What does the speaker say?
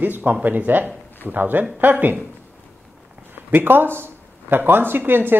Companies Act 2013. Because the consequences